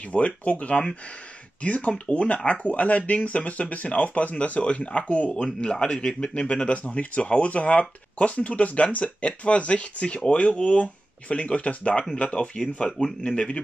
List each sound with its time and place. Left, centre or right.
0.1 s speech: left